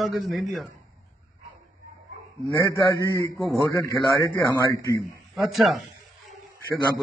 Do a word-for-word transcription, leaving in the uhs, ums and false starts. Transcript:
कागज नहीं दिया। नेताजी को भोजन खिला रहे थे हमारी टीम। अच्छा। सिंगापुर।